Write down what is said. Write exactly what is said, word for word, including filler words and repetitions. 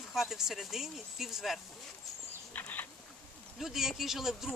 Хати всередині, пів зверху. Люди, які жили в другому.